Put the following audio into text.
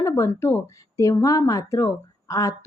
बनतो तेव्हा मात्र.